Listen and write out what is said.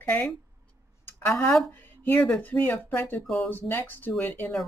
Okay? I have here the Three of Pentacles next to it in a